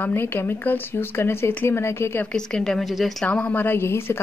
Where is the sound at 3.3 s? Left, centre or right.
Centre.